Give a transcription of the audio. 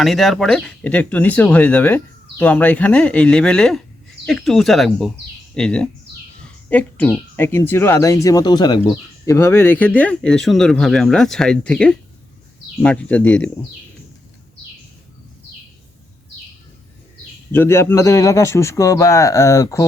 পানি দেওয়ার পরে এটা একটু নিচেও হয়ে যাবে। তো আমরা এখানে এই লেভেলে একটু উঁচা রাখবো, এই যে একটু 1 ইঞ্চিরও আধা ইঞ্চির মতো উঁচা রাখবো। এভাবে রেখে দিয়ে এই যে সুন্দরভাবে আমরা সাইড থেকে মাটিটা দিয়ে দেব। যদি আপনাদের এলাকা শুষ্ক বা খুব